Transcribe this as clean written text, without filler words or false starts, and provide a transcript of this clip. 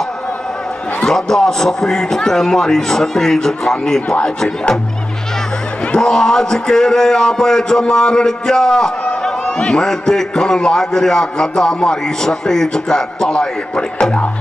गधा स्पीड ते म्हारी स्टेज कानी भाज रह्या। भाज के रे आबे जमा रड़ गया। मैं देखण लाग रह्या, गधा म्हारी स्टेज के तले बड़ गया।